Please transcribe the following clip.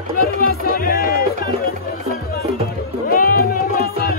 Leroy Sané. Oh, Leroy Sané.